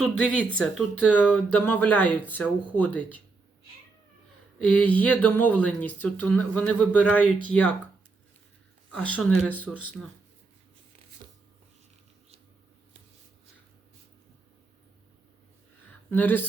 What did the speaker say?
Тут дивіться, тут домовляються, уходить. І є домовленість, от вони вибирають як. А що не ресурсно? Не.